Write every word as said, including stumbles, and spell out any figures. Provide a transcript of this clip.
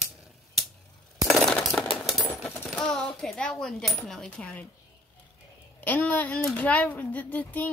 Oh, okay, that one definitely counted. In the in the driver, the, the thing.